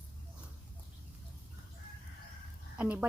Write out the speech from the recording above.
อันนี้บ่